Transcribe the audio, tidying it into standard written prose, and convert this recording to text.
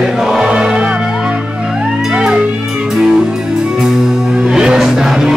Está.